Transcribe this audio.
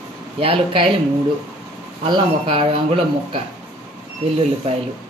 యాలుక్కాయలు 3, అల్లం ఒక అంగుళం ముక్క, వెల్లుల్లిపాయలు.